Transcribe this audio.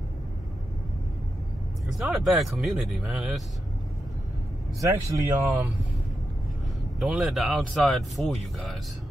It's not a bad community, man. It's actually, don't let the outside fool you guys.